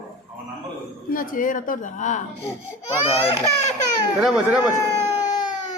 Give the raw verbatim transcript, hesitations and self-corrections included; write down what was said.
என்னாச்சு, ரத்தம் வருதா? பாடா. சரியா போச்சு, சரியா போச்சு.